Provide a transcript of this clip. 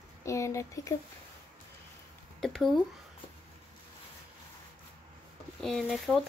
And I pick up the poo and I fold.